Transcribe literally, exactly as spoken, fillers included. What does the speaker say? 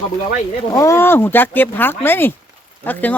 เบื่อไว้ได้ โอ้หูจักเก็บผักเลยนี่ผักจัง.